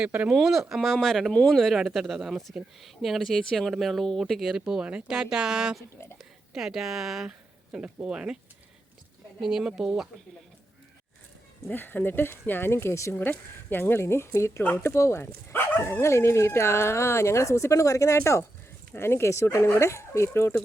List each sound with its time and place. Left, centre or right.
0.3 s speech: centre
1.3 s speech: centre
1.5 s speech: centre
9.4 s speech: centre
11.7 s speech: left